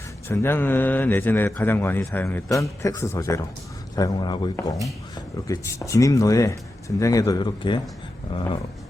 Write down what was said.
천장은 예전에 가장 많이 사용했던 텍스 소재로 사용을 하고 있고, 이렇게 진입로에 천장에도 이렇게